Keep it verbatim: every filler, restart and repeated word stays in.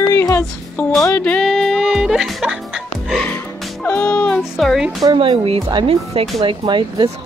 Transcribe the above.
Has flooded. Oh, I'm sorry for my wheeze. I've been sick like my this.